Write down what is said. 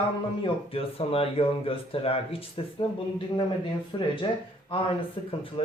Anlamı yok diyor sana yön gösteren iç sesinin. Bunu dinlemediğin sürece aynı sıkıntıları